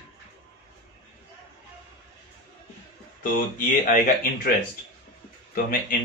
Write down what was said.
तो ये आएगा इंटरेस्ट, तो हमें।